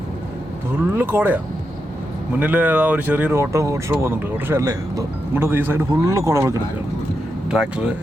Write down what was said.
Full കോടയാണ്. മുന്നിൽ ഒരു ചെറിയൊരു ഓട്ടോറിക്ഷ പോകുന്നുണ്ട്. ഓട്ടോറിക്ഷ അല്ലേ എന്തോ. ഇങ്ങോട്ട് ഈ സൈഡ് ഫുള്ള് കോട കിടക്കുകയാണ്. ട്രാക്ടർ.